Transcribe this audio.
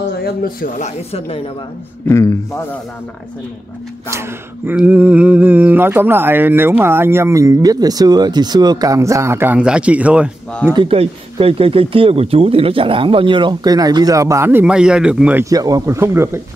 Bao giờ em sửa lại cái sân này là bán. Ừ. Bao giờ làm lại sân này bán? Cào. Nói tóm lại nếu mà anh em mình biết về xưa ấy, thì xưa càng già càng giá trị thôi. Vâng. Nhưng cái cây kia của chú thì nó chả đáng bao nhiêu đâu. Cây này bây giờ bán thì may ra được 10 triệu còn không được ấy.